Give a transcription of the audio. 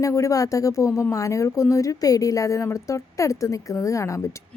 കൂടി ഭാഗത്തൊക്കെ പോകുമ്പോൾ മാനുകൾക്കൊന്നും ഒരു പേടിയില്ലാതെ നമ്മുടെ തൊട്ടടുത്ത് നിൽക്കുന്നത് കാണാൻ പറ്റും.